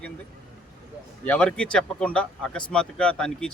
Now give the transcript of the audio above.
జరిగింది. ఎవరికీ చెప్పకుండా అకస్మాత్తుగా తనిఖీ.